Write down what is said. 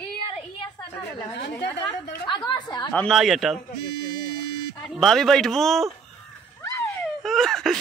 हम ना हटब। भाभी बैठबू।